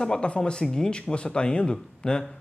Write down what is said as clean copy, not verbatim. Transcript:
Plataforma seguinte que você está indo, né?